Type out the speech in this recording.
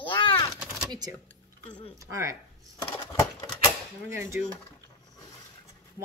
Yeah. Me too. All right. Then we're going to do